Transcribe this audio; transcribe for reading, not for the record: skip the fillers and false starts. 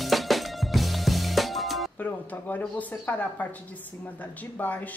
Pronto, agora eu vou separar a parte de cima da de baixo.